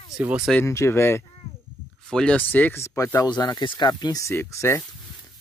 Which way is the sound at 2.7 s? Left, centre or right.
Left.